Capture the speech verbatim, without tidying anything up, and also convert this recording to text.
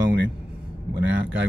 Morning. Went out, gave.